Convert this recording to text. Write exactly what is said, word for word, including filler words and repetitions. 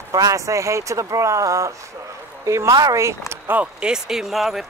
Brian, say hey to the blog. Imari. Oh, it's Imari.